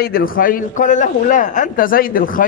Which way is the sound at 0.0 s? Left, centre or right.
Left.